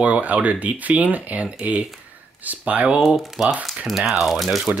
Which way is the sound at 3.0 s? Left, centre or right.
Centre.